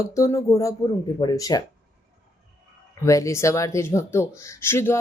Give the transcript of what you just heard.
ભક્તોનું ઘોડાપુર ઉમટી પડ્યું છે. વહેલી સવારથી જ ભક્તો શ્રી.